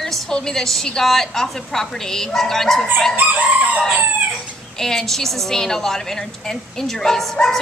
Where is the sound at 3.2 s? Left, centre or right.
Right.